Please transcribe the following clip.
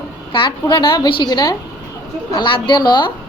কাঠ পুরাটা বেশি করে লাভ দিল।